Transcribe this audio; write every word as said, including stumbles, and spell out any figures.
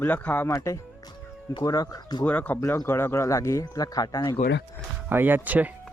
અબલા ખાવા માટે ગોરખ ગોરખ અબલો ગળો ગળો લાગી, પેલા ખાટાને ગોરખ અહીંયા જ છે.